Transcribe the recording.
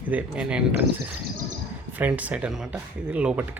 ఇదే main entrance front side అనమాట. ఇది లోపలికి.